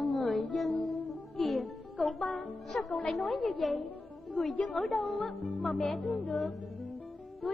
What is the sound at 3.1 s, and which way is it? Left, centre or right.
Music, centre.